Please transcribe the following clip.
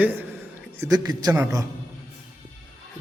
ഇത് കിച്ചണാട്ടോ.